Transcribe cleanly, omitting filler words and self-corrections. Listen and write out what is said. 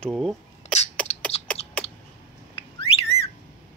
2.